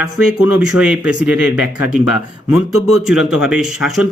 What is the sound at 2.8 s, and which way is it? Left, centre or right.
Speech, left.